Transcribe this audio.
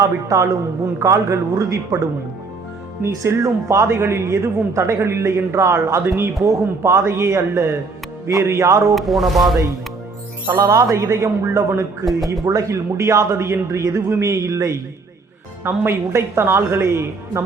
விட்டாலும் உன் கால்கள் உறுதிப்படும். நீ செல்லும் பாதைகளில் எதுவும் தடைகள் இல்லை என்றால் அது நீ போகும் பாதையே அல்ல, வேறு யாரோ போன பாதை. தளராத இதயம் உள்ளவனுக்கு இவ்வுலகில் முடியாதது என்று எதுவுமே இல்லை. நம்மை உடைத்த நாள்களே.